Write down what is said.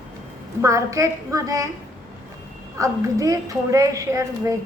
मार्केटमध्ये अगदी थोडे शेअर.